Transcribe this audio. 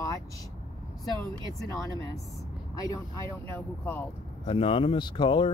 Watch. So it's anonymous. I don't know who called. Anonymous caller?